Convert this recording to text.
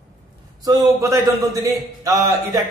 So ಗೊತ್ತಾಯ್ತು ಅನ್ಕೊಂತೀನಿ. ಇದು.